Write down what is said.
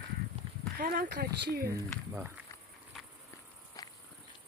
Hemen kaçıyor. Bak.